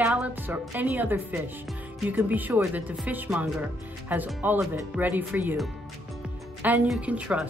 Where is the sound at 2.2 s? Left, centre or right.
Right.